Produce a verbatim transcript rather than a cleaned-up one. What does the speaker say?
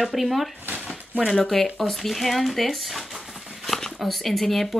Primor, bueno, lo que os dije antes, os enseñé por